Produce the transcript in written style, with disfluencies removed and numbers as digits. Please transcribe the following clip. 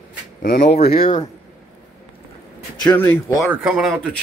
And then over here, chimney, water coming out the